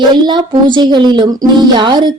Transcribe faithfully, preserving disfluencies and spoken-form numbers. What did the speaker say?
எல்லா பூஜைகளிலும் நீ யாருக்கு